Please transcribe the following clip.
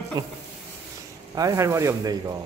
아이, 할 말이 없네 이거.